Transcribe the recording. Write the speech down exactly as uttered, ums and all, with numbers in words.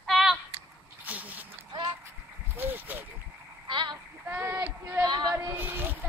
Ow. Ow. Thank you, everybody.